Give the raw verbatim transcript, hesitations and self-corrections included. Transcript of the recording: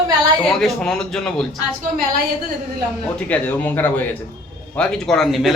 তোমাকে শোনানোর জন্য বলছি। আজকে মেলায় যেতে যেতে দিলাম না। ও ঠিক আছে, ওর মন খারাপ হয়ে গেছে, ও আর কিছু করার নেই।